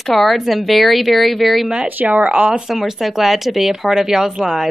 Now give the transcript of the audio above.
Cards and very, very, very much. Y'all are awesome. We're so glad to be a part of y'all's lives.